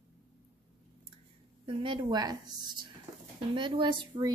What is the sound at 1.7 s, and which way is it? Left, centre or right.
A woman's voice, right.